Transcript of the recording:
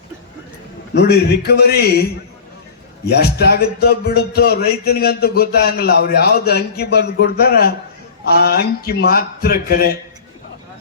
ನೋಡಿ, ರಿಕವರಿ ಎಷ್ಟಾಗುತ್ತೋ ಬಿಡುತ್ತೋ ರೈತನಿಗಂತೂ ಗೊತ್ತಾಗಲ್ಲ. ಅವ್ರು ಯಾವ್ದು ಅಂಕಿ ಬರೆದು ಕೊಡ್ತಾರ ಆ ಅಂಕಿ ಮಾತ್ರ ಕರೆ.